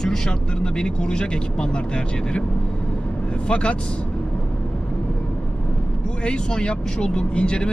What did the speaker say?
Sürüş şartlarında beni koruyacak ekipmanlar tercih ederim. Fakat bu en son yapmış olduğum inceleme